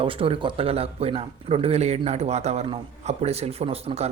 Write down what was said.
Love story కొత్తగా లేకపోయినా 2007 నాటి వాతావరణం, అప్పుడే సెల్ ఫోన్ వస్తున్న కాలం.